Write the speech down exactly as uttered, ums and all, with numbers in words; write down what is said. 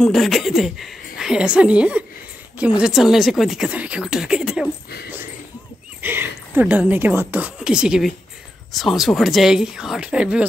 हम डर गए थे, ऐसा नहीं है कि मुझे चलने से कोई दिक्कत है, क्योंकि डर गए थे हम। तो डरने के बाद तो किसी की भी सांस उखड़ जाएगी, हार्ट फेल भी हो।